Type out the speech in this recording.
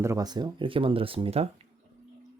만들어 봤어요. 이렇게 만들었습니다.